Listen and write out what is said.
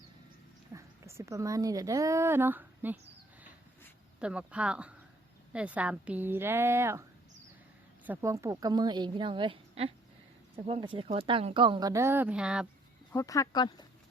ก็สิประมาณนี้แหละเด้อเนาะนี่ ต้นมะพร้าว ได้3 ปีแล้ว สะพวงปลูกกับมือเองพี่น้องเอ้ยอะ สะพวงก็สิขอตั้งกล้องก่อนเด้อไปหาฮดผักก่อน